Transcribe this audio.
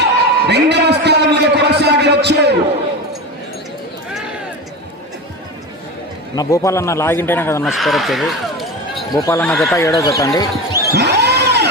రెండవ స్థానంలో కొనసాగవచ్చు. నా భూపాలన్న లాగింటేనే కదన్న స్కోర్ వచ్చేది. భూపాలన్న జత ఏడో జత అండి.